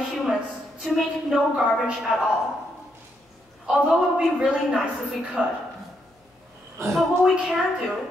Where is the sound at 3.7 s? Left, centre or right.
Centre.